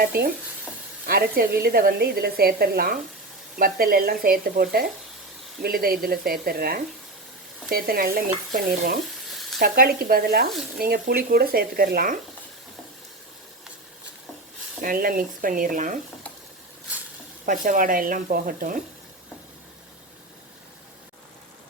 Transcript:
எல்லாத்தையும் அரைச்ச விழுதை வந்து இதில் சேர்த்துடலாம். வத்தல் எல்லாம் சேர்த்து போட்டு விழுதை இதில் சேர்த்துட்றேன். சேர்த்து நல்லா மிக்ஸ் பண்ணிடுவோம். தக்காளிக்கு பதிலாக நீங்கள் புளி கூட சேர்த்துக்கிறலாம். நல்லா மிக்ஸ் பண்ணிடலாம். பச்சை வாடை எல்லாம் போகட்டும்.